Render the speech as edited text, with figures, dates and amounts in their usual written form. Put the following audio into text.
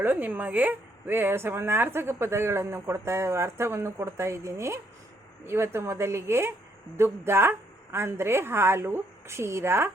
ನಿಮಗೆ ಸಮಾನಾರ್ಥಕ ಪದಗಳನ್ನು ಕೊಡ್ತಾ, ಅರ್ಥವನ್ನು ಕೊಡ್ತಾ ಇದ್ದೀನಿ. ಇವತ್ತು ಮೊದಲಿಗೆ ದುಗ್ಧ ಅಂದರೆ ಹಾಲು, ಕ್ಷೀರ.